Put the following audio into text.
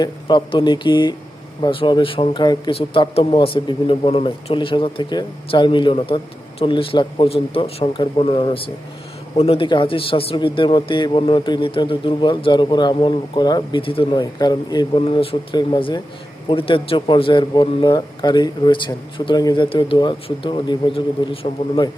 প্রাপ্ত নেকি বা সওয়াবের সংখ্যার কিছু তারতম্য আছে বিভিন্ন বর্ণনায়। 40,000 থেকে 4 মিলিয়ন অর্থাৎ 40 লাখ পর্যন্ত সংখ্যার বর্ণনা রয়েছে। অন্যদিকে হাদিস শাস্ত্রবিদদের মতে এই বর্ণনাটি নিতান্ত দুর্বল, যার উপর আমল করা বিধিত নয়, কারণ এই বর্ণনা সূত্রের মাঝে পরিত্যাজ্য পর্যায়ের বর্ণনাকারী রয়েছেন। সুতরাং এ জাতীয় দোয়া শুদ্ধ ও নির্ভরযোগ্য দলিল সম্পন্ন নয়।